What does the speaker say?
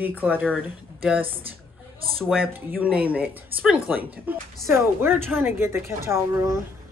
Decluttered, dust, swept, you name it, spring cleaned. So we're trying to get the catch-all room.